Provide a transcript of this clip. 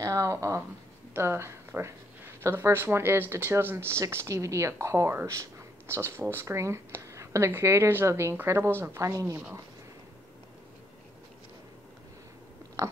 Now, the first one is the 2006 DVD of Cars. So it's full screen. From the creators of The Incredibles and Finding Nemo. I'm